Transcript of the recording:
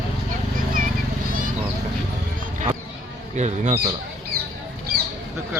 Okay, ಹೇಳಿ ಇನ್ನೊಂದು ಸಲ. ಇದಕ್ಕೆ.